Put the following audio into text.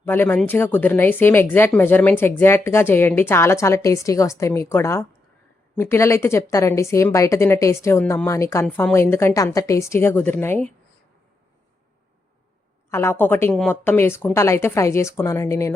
భలే మంచిగా కుదిరినాయి. Same exact measurements ఎగ్జాక్ట్గా చేయండి, చాలా చాలా టేస్టీగా వస్తాయి మీకు కూడా. మీ పిల్లలైతే చెప్తారండి సేమ్ బయట తిన్న టేస్టే ఉందమ్మా అని కన్ఫామ్గా, ఎందుకంటే అంత టేస్టీగా కుదిరినాయి. అలా ఒక్కొక్కటి మొత్తం వేసుకుంటూ అలా అయితే ఫ్రై చేసుకున్నానండి నేను.